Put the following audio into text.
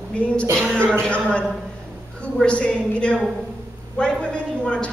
Names on and on and on, who were saying, you know, white women who want to